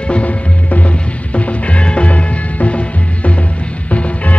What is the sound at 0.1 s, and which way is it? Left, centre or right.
Music, left.